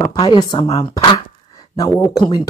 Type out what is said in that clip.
Papa yɛ samampa na wɔko me.